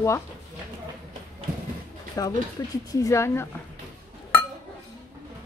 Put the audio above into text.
Faire votre petite tisane.